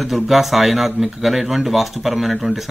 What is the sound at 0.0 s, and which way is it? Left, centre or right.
A man's voice, centre.